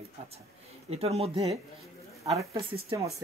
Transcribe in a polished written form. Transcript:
আচ্ছা, এটার মধ্যে আরেকটা সিস্টেম আছে।